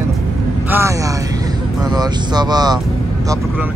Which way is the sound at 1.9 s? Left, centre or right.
Centre.